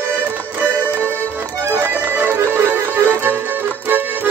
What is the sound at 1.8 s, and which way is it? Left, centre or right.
Music, right.